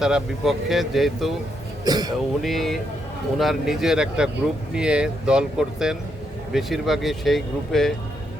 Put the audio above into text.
তারা বিপক্ষে, যেহেতু উনি ওনার নিজের একটা গ্রুপ নিয়ে দল করতেন, বেশিরভাগই সেই গ্রুপে।